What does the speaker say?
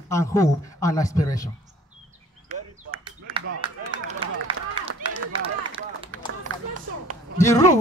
And hope and aspiration. The